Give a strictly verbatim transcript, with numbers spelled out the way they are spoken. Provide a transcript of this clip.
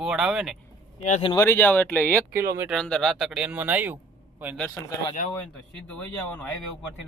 Board આવે ને ત્યાંથી વરી જાવ એટલે એક કિલોમીટર અંદર રાતકડી હનુમાન આવ્યું. કોઈ દર્શન કરવા જવું હોય ને તો સીધું વહી જવાનું હાઈવે ઉપરથી.